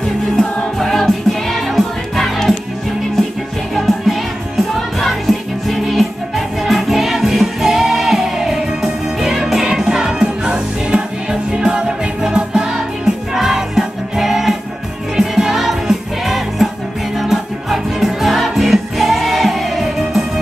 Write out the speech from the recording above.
Since this whole world began, a woman found out if she shook it, she could shake up a man. So I'm gonna shake and shimmy, it's the best that I can today. You can't stop the motion of the ocean or the rain from above. You can try to stop the paradise from dreaming of, but you can't stop the rhythm of two hearts in love to stay.